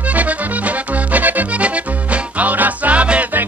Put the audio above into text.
Ahora sabes de